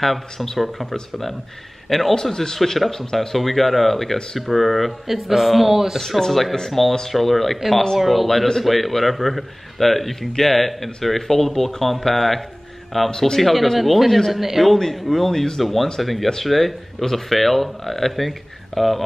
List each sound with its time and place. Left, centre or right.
0.0 s speech: centre
3.3 s speech: centre
5.9 s speech: centre
14.6 s speech: centre